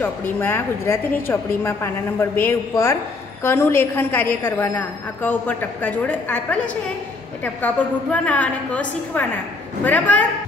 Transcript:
ચોપડીમાં, ગુજરાતીની ચોપડીમાં પાના નંબર 2 ઉપર કનું લેખન કાર્ય કરવાના. આ ક ઉપર ટપકા જોડે આપેલા છે, એ ટપકા ઉપર ગૂંટવાના અને ક શીખવાના, બરાબર?